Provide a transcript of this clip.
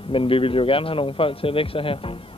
Men vi vil jo gerne have nogle folk til at lægge sig her.